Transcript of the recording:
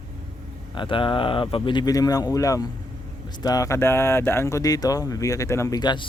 At pabili-bili mo ng ulam. Basta kada daan ko dito, bibigyan kita ng bigas.